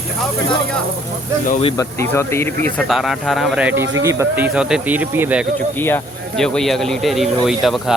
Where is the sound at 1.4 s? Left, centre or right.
Left.